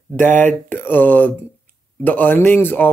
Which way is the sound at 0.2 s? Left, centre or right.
Left.